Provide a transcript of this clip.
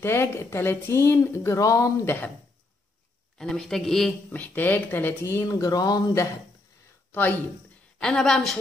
محتاج 30 جرام ذهب. أنا محتاج إيه؟ محتاج 30 جرام ذهب. طيب أنا بقى مش.